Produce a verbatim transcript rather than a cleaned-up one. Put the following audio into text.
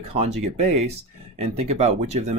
Conjugate base and think about which of them.